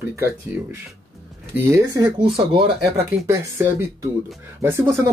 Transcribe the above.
Aplicativos. E esse recurso agora é para quem percebe tudo. Mas se você não